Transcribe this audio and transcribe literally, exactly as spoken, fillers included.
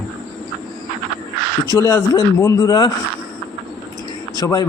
তো চলে আসবেন বন্ধুরা সবাই।